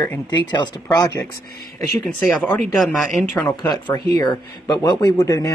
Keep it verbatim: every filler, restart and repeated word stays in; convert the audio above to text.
And details to projects. As you can see, I've already done my internal cut for here, but what we will do now